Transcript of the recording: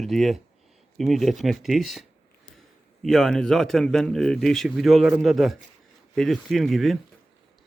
Diye ümit etmekteyiz. Yani zaten ben değişik videolarımda da belirttiğim gibi.